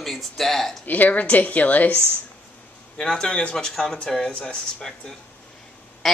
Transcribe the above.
Means dad. You're ridiculous. You're not doing as much commentary as I suspected.